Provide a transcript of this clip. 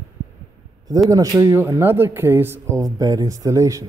Today I'm going to show you another case of bad installation.